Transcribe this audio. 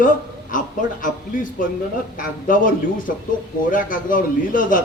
आपण आपली स्पंदनं कागदावर लिहू शकतो. कोऱ्या कागदावर लिहिलं जात.